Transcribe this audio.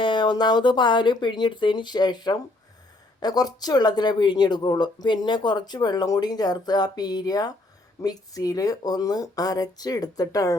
ഒന്നാമത് പാല് പിഴിഞ്ഞെടുത്തതിന് ശേഷം കുറച്ച് വെള്ളത്തിലേ പിഴിഞ്ഞെടുക്കുകയുള്ളൂ. പിന്നെ കുറച്ച് വെള്ളം കൂടിയും ചേർത്ത് ആ പീര മിക്സിയിൽ ഒന്ന് അരച്ചെടുത്തിട്ടാണ്.